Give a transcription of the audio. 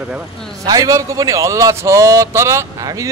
साइबरको पनि हल्ला छ, तर हामीले।